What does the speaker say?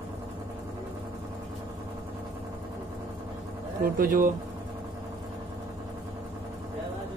Photo જુઓ.